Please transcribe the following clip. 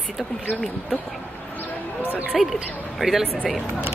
Necesito cumplir mi antojo. I'm so excited. Ahorita les enseño.